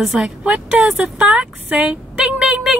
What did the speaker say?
Was like, what does the fox say? Ding, ding, ding.